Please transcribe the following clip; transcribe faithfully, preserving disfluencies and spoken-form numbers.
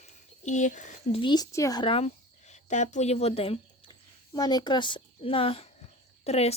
І двісті грам теплої води. У мене якраз на триста.